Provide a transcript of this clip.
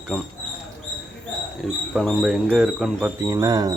வணக்கம். இப்போ நம்ம எங்கே இருக்கோம்னு பார்த்தீங்கன்னா,